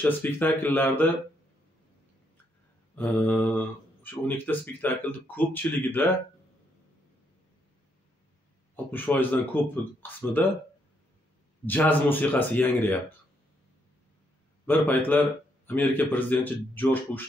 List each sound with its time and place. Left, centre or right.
0.0 s speech: centre
3.0 s speech: centre
8.7 s speech: centre
11.6 s speech: centre
14.7 s speech: centre